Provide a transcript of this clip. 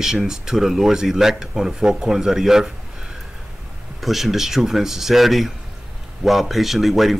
To the Lord's elect on the four corners of the earth, pushing this truth and sincerity while patiently waiting.